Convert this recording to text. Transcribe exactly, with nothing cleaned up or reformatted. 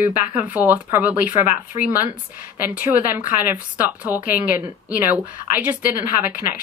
Back and forth probably for about three months. Then two of them kind of stopped talking, and you know, I just didn't have a connection.